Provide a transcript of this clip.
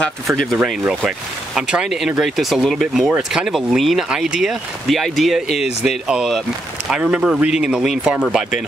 Have to forgive the rain real quick. I'm trying to integrate this a little bit more. It's kind of a lean idea. The idea is that I remember reading in The Lean Farmer by Ben